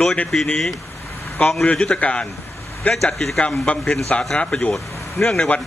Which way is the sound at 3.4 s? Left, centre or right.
Centre.